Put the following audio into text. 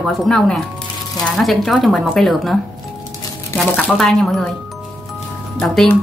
Gội phủ nâu nè, và nó sẽ có cho mình một cây lược nữa và một cặp bao tay nha mọi người. Đầu tiên.